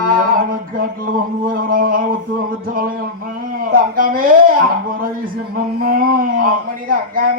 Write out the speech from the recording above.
காட்டுல வந்து ஒத்து வந்துட்டாளுங்கண்ணா. தங்கமே. ரவி சின்னண்ணா. அம்மணி தங்கமே.